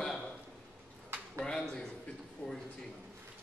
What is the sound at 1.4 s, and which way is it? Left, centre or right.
Speech, centre.